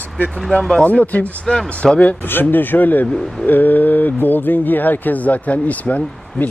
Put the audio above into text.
Bisikletinden bahsetmek Anlatayım. ister misin? Tabii şimdi şöyle, Goldwing'i herkes zaten ismen bilir.